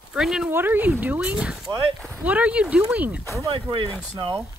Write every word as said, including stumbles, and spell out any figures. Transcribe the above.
Brendan, what are you doing? What? What are you doing? We're microwaving snow.